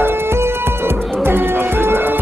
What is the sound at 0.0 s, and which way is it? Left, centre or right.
Music, right.